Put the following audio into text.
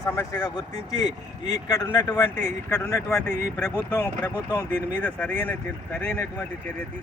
సమస్యగా గుర్తించి ఇక్కడున్నటువంటి ఈ ప్రభుత్వం దీని మీద సరైనటువంటి చర్య.